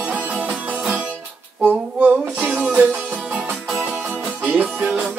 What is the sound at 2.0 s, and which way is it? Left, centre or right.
Music, right.